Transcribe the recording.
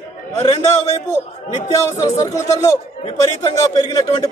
రెండవ వైపు నిత్యావసర సరుకుల ధరలు విపరీతంగా పెరిగినటువంటి.